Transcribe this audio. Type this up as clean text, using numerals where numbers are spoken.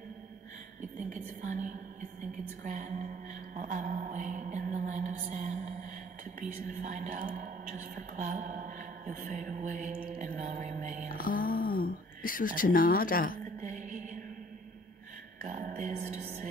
You think it's funny, you think it's grand, while I'm away in the land of sand. To peace and find out, just for clout, you'll fade away and I'll remain. Oh, this was Tanada. Got this to say.